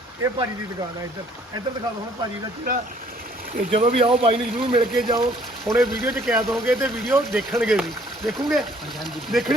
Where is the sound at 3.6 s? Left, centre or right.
Right.